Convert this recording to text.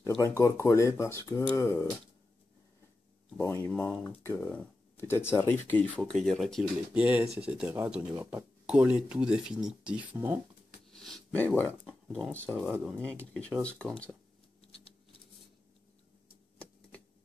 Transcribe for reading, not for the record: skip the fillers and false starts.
Je vais pas encore coller parce que bon, il manque. Peut-être ça arrive qu'il faut que je retire les pièces, etc. Donc, je ne vais pas coller tout définitivement. Mais voilà, donc ça va donner quelque chose comme ça.